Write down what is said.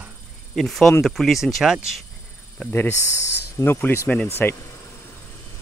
Inform the police in charge, but there is no policeman inside.